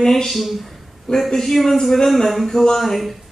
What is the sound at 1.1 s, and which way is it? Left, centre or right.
Speech, centre.